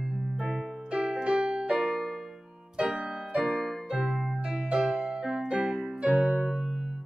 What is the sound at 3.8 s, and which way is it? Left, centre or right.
Music, centre.